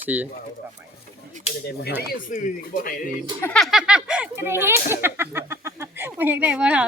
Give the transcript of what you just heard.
สี่ ได้ยินสื่อบ่ไหนเลย ไม่อยากได้บ่เรา